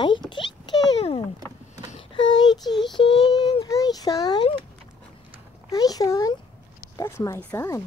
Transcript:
Hi, Tita. Hi, Jihin. Hi, son. Hi, son. That's my son.